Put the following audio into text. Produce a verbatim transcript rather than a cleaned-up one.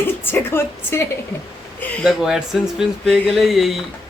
ইচ্ছে করছে। দেখো, অ্যাডসেন্স ফেন্স পেয়ে গেলেই এই।